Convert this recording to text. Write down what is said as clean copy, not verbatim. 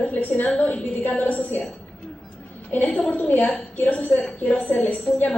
Reflexionando y criticando a la sociedad. En esta oportunidad quiero hacerles un llamado.